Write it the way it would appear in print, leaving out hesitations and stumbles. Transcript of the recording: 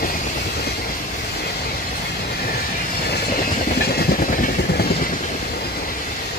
(no speech)